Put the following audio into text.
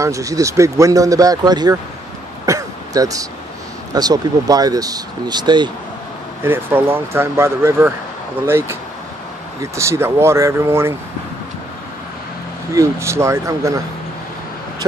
You see this big window in the back right here? That's why people buy this. When you stay in it for a long time by the river or the lake, you get to see that water every morning. Huge slide. I'm gonna